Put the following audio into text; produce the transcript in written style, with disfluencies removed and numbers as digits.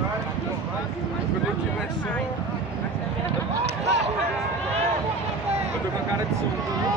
Quando eu tiver sono, eu tô com a cara de sono.